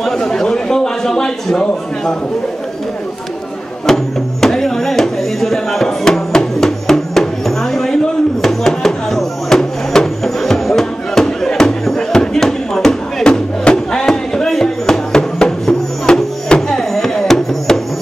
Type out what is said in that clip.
Orí kó wọ aṣọ white lọ́wọ́ fún papọ̀. Lẹ́yìn ọ̀rẹ́ ìtẹ̀lé tó lẹ́ máa bá fún wa mọ́tò. Àwọn yìí ló lùlù fún wa látàárọ̀. Oya, give me money. Ẹ ìlú yẹn Yorùbá. Ẹ.